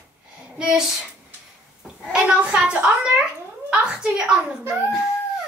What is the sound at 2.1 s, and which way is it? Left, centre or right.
A child's voice, centre.